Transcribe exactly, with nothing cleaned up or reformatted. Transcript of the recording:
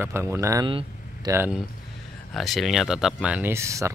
Bangunan dan hasilnya tetap manis.